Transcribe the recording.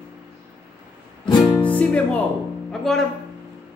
Si bemol. Agora.